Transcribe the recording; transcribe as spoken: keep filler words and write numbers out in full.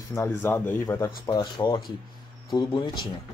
Finalizado aí, vai estar com os para-choque, tudo bonitinho.